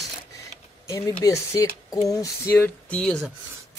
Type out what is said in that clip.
MBC com certeza.